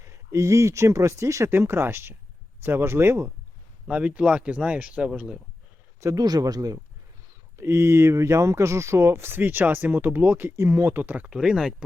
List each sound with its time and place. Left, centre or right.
0.0 s speech: right
3.8 s speech: right
6.1 s speech: right
7.6 s speech: right
10.5 s speech: right
11.3 s speech: centre